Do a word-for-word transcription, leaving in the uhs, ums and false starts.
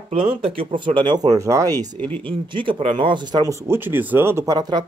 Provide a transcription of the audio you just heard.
Planta que o professor Daniel Forjaz, ele indica para nós estarmos utilizando para tratar